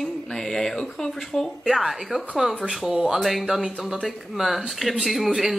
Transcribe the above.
Nee, jij ook gewoon voor school? Ja, ik ook gewoon voor school. Alleen dan niet omdat ik mijn scripties moest inleveren.